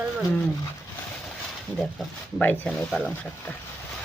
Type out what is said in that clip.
দেখো বাইছানি পালং শাকটা।